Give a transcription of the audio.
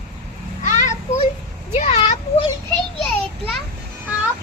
આ ફૂલ જો, આ ફૂલ થઈ ગયા એટલા આ.